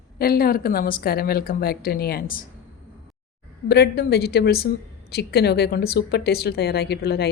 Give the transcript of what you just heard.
എല്ലാവർക്കും നമസ്കാരം. Welcome back to Niyan's. ബ്രെഡും വെജിറ്റബിൾസും ചിക്കനും ഒക്കെ കൊണ്ട് സൂപ്പർ ടേസ്റ്റിൽ തയ്യാറാക്കിയിട്ടുള്ള ഒരു